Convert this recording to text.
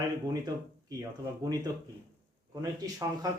গুণিতক কি অথবা গুণিতক কি? কোনো একটি সংখ্যা।